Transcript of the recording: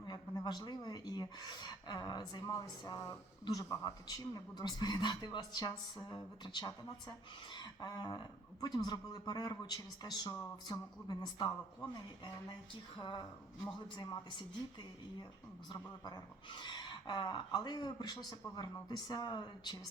Ну, якби неважливе, і займалися дуже багато чим, не буду розповідати, вас час витрачати на це. Потім зробили перерву через те, що в цьому клубі не стало коней, на яких могли б займатися діти, і, ну, зробили перерву. Але прийшлося повернутися через